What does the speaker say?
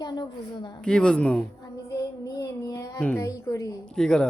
কেন বুঝো না? কি বুঝবো? আমি যে মেয়ে নিয়ে একাই করি। কি করো?